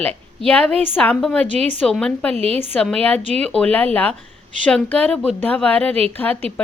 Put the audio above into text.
यावेळी सांबमजी सोमनपल्ली, समयाजी ओलाला, शंकर बुद्धावार, रेखा.